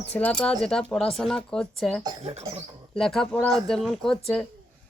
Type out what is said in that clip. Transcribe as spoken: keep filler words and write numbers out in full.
ছেলেটা যেটা পড়াশোনা করছে, লেখাপড়া যেমন করছে।